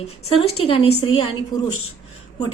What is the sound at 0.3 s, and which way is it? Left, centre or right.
A woman's voice, left.